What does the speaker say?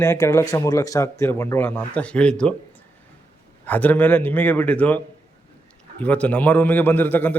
ಯಾಕೆ 2 ಲಕ್ಷ 3 ಲಕ್ಷ ಹಾಕ್ತೀರ ಬಂಡವಾಳನ ಅಂತ ಹೇಳಿದ್ದು. ಅದ್ರ ಮೇಲೆ ನಿಮಗೆ ಬಿಟ್ಟಿದ್ದು. ಇವತ್ತು ನಮ್ಮ ರೂಮಿಗೆ ಬಂದಿರತಕ್ಕಂಥ.